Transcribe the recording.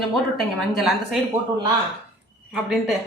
போட்டு விட்டேங்க மஞ்சள், அந்த சைடு போட்டு விடலாம் அப்படின்ட்டு.